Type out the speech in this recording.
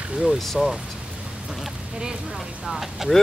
Really soft. It is really soft.